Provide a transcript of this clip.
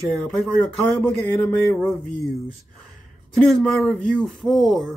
Channel, place for all your comic book and anime reviews. Today is my review for